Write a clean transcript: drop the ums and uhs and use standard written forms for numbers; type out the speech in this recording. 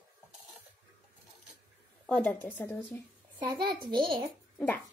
Odavde sad uzmi. Sada dve? Da.